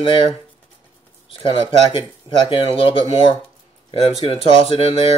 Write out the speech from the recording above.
In there, just kind of pack it in a little bit more, and I'm just going to toss it in there.